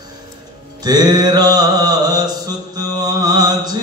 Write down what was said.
तेरा सुतवां।